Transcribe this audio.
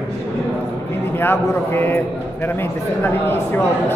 Quindi mi auguro che veramente fin dall'inizio.